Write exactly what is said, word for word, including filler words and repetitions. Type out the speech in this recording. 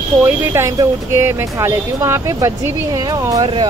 कोई भी टाइम पे उठ के मैं खा लेती हूँ। वहाँ पे भज्जी भी हैं और।